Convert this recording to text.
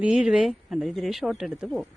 വീഴുവേ. കണ്ടോ, ഇതിലെ ഷോട്ട് എടുത്ത് പോകും.